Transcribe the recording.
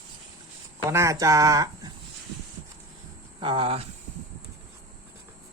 ก็น่าจะ